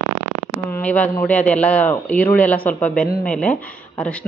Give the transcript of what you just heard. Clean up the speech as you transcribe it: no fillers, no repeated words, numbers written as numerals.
ಇವಾಗ ನೋಡಿ, ಅದೆಲ್ಲ ಈರುಳ್ಳಿ ಎಲ್ಲ ಸ್ವಲ್ಪ ಬೆಂದ ಮೇಲೆ ಅರಶಿನ.